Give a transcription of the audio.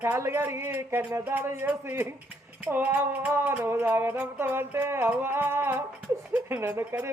కాళ్ళు కడిగి కన్యదానం చేసి, నువ్వు సాగనంపుతావంటే అవ్వా నన్ను కని.